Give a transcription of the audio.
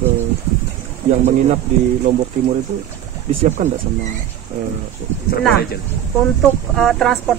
Yang menginap di Lombok Timur itu disiapkan tidak sama Nah, untuk transport.